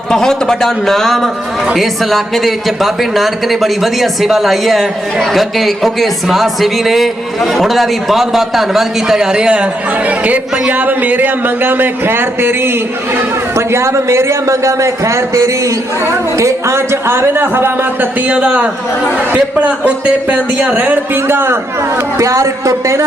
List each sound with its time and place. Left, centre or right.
0.1 s a man's voice: centre; by 18.1 s right
18.3 s a man's voice: right
22.2 s speech: right